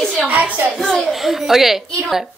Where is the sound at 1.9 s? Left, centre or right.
Centre.